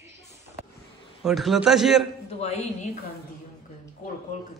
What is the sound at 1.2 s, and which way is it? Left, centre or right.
Speech, centre.